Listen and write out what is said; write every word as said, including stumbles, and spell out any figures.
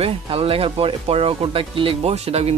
Hello লেখার পর পরের অক্ষরটা কি লিখবো সেটাও কিন্তু।